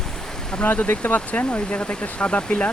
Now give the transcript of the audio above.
আপনারা হয়তো দেখতে পাচ্ছেন ওই জায়গাতে একটা সাদা পিলার।